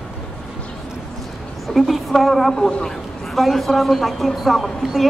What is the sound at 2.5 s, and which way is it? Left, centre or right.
Speech, centre.